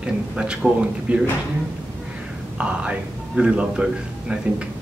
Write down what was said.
In electrical and computer engineering. I really love both, and I think